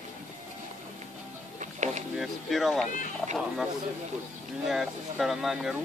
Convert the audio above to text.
После спирала у нас меняется сторонами.